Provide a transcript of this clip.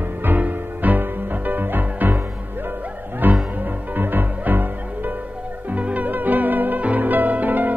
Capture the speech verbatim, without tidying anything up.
(no speech)